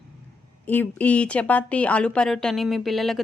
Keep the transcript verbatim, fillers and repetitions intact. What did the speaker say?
ఈ ఈ చపాతీ ఆలు పరోటాని మీ పిల్లలకు.